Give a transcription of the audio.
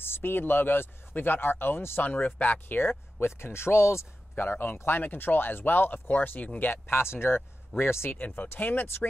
Speed logos. We've got our own sunroof back here with controls. We've got our own climate control as well. Of course, you can get passenger rear seat infotainment screen.